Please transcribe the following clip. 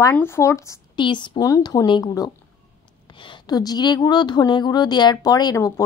1/4 teaspoon ধনে গুঁড়ো। তো জিরে গুঁড়ো ধনে গুঁড়ো দেওয়ার পরে এর ওপর